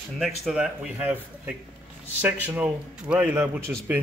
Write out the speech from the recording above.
And next to that we have a sectional railer which has been